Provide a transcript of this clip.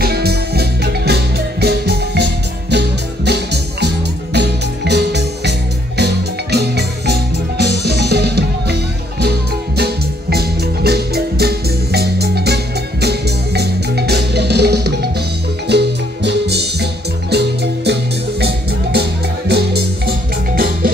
(no speech)